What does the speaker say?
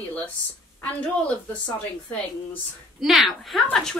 And all of the sodding things. Now, how much